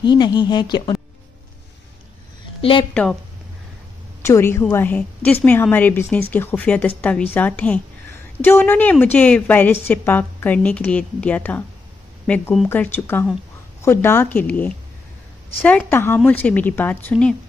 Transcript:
ही नहीं है कि उन लैपटॉप चोरी हुआ है जिसमें हमारे बिजनेस के खुफिया दस्तावेज़ात हैं जो उन्होंने मुझे वायरस से पाक करने के लिए दिया था। मैं गुम कर चुका हूँ। खुदा के लिए सर, तहामुल से मेरी बात सुने।